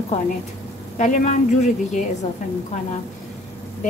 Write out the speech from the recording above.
کنید، ولی من جور دیگه اضافه می‌کنم. به.